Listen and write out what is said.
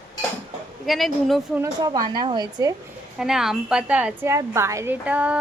এখানে ধুনো ফুনো সব আনা হয়েছে, এখানে আম পাতা আছে। আর বাইরেটা